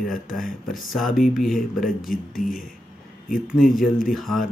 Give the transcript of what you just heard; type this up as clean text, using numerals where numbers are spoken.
रहता है, पर साबी भी है, बड़ा जिद्दी है, इतनी जल्दी हार।